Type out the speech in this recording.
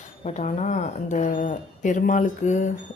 But ஆனால் அந்த பெருமாளுக்கு.